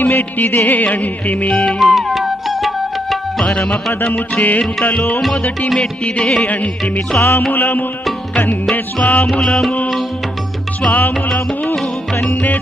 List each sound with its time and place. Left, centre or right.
0.0 s music: left
1.8 s music: centre
3.4 s music: left
4.4 s music: left
5.8 s music: left
6.4 s music: left
7.2 s music: left
7.5 s music: left
9.0 s music: left
10.9 s music: left
12.3 s music: left